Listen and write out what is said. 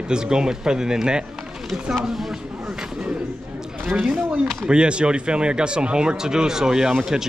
Doesn't go much further than that. It's 1,000 horsepower. Well, you know what you But yes, Yodi family, I got some homework to do, so yeah, I'm gonna catch you.